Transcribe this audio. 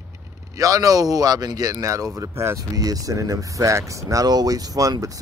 Y'all know who I've been getting at over the past few years, sending them facts. Not always fun, but